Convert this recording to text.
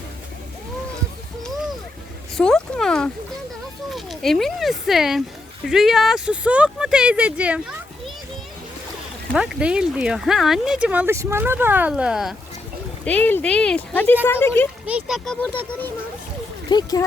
Oo, su soğuk. Soğuk mu? Buradan daha soğuk. Emin misin? Rüya, su soğuk mu teyzeciğim? Yok, değil değil. Bak değil diyor. Ha anneciğim, alışmana bağlı. Değil değil. Hadi sen de gir. 5 dakika burada durayım, alışayım. Peki.